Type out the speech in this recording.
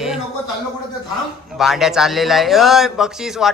भांड्या चाललेला आहे. अय, बक्षीस वाट.